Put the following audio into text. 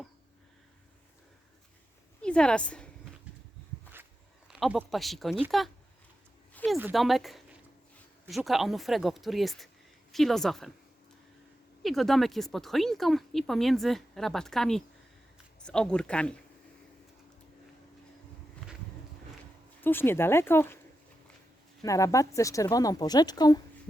I zaraz obok pasikonika jest domek żuka Onufrego, który jest filozofem. Jego domek jest pod choinką i pomiędzy rabatkami z ogórkami. Tuż niedaleko, na rabatce z czerwoną porzeczką,